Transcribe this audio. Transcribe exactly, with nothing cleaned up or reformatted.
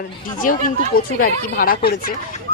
ডিজেও কিন্তু প্রচুর আর কি ভাড়া করেছে।